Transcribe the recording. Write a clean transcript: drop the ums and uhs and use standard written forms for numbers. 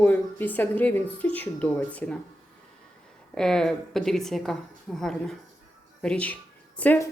50 гривень, це чудова ціна. Подивіться, яка гарна річ. Це